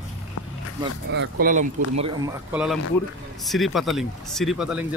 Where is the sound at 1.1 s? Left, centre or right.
Right.